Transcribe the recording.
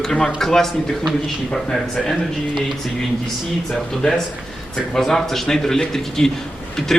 Зокрема, класні технологічні партнери — це Energy.ua, це UNDC, це Autodesk, це Quasar, це Schneider Electric, які підтримують.